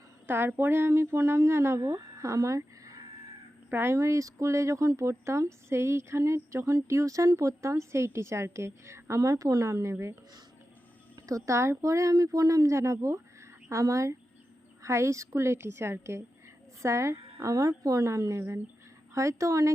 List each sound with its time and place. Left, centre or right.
0.3 s speech: right
3.7 s speech: right
11.3 s speech: right